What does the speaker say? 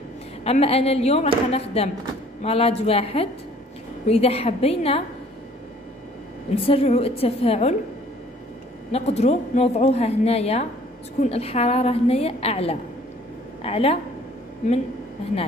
اما أنا اليوم راح نخدم malade واحد، وإذا حبينا نسرعوا التفاعل نقدروا نوضعوها هنايا، تكون الحرارة هنايا أعلى من هنايا.